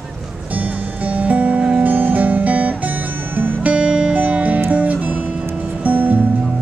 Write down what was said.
(no speech)